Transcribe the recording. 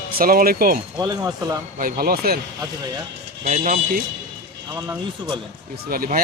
আসসালামু আলাইকুম। ওয়ালাইকুম আসসালাম। ভাই ভালো আছেন? আছি ভাইয়া। ভাইয়ের নাম কি? আমার নাম ইউসুফ আলী। ইউসুফ আলী ভাই।